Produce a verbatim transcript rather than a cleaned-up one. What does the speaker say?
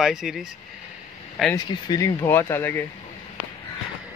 Five series and इसकी feeling बहुत अलग है।